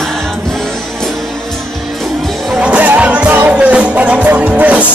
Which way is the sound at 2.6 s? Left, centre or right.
Centre.